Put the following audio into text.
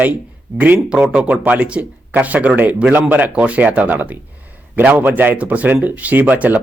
Green protocol പാലിച്ച് കർഷകരുടെ വിളംബര ഘോഷയാത്ര നടത്തി. ഗ്രാമപഞ്ചായത്ത് പ്രസിഡന്റ് ഷീബ.